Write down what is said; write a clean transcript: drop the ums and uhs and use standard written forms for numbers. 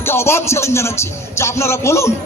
অবাধ চ্যালেঞ্জ জানাচ্ছি যে আপনারা বলুন।